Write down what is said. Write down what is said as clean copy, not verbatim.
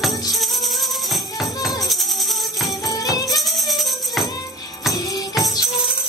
좋아. 해가 나오고 개구리가 되면 네가 좋아.